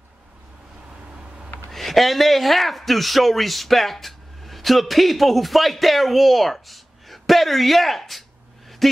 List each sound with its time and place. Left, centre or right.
1.7 s a man's voice: centre